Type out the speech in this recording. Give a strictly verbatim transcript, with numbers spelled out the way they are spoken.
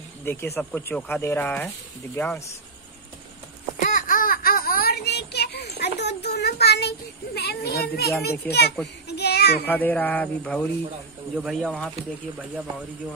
देखिए सबको चोखा दे रहा है दिव्यांश। और देखिए दो, दोनों पानी में, में, दिव्यांश देखिए सबको चोखा दे रहा है। अभी भौरी जो भैया वहाँ पे देखिए भैया भौरी जो।